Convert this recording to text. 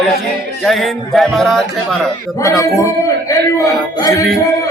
Jai Hind, Jai Maharaj, Jai Bharat. Datta Thakor, BJP.